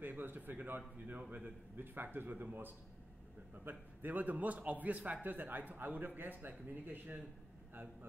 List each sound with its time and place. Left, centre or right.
0.0 s a man's voice: right